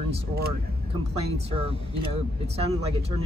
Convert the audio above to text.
Or complaints, or, you know, it sounded like it turned